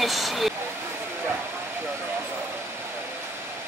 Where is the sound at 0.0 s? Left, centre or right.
Centre.